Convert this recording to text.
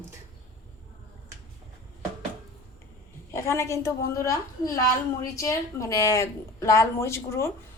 এখানে কিন্তু বন্ধুরা লাল মরিচের মানে লাল মরিচ গুঁড়োর।